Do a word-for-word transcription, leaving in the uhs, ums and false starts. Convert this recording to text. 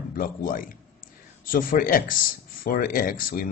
Block Y. So for X, for X we